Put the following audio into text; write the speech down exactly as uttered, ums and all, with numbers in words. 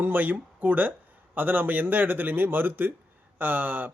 உண்மையும் கூட. அதை நம்ம எந்த இடத்துலையுமே மறுத்து.